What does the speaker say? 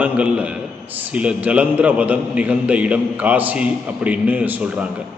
காலங்களில் சில ஜலந்திர வதம் நிகழ்ந்த இடம் காசி அப்படின்னு சொல்கிறாங்க.